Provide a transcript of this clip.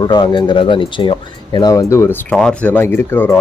சொல்கிறாங்கங்கிறதான் நிச்சயம். ஏன்னா வந்து ஒரு ஸ்டார்ஸ் எல்லாம் இருக்கிற ஒரு